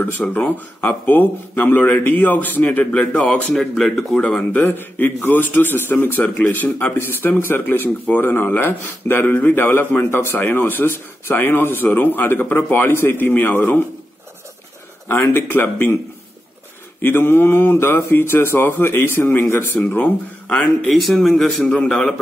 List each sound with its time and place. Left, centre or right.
0.3 s a man's voice: left
4.6 s a man's voice: left
15.3 s a man's voice: left
17.0 s a man's voice: left
20.4 s speech: centre
20.9 s speech: centre